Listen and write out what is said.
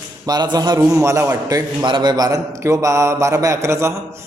12चा हा रूम मला वाटतोय, 12 बाय 12 किंवा 12 बाय 11चा हा.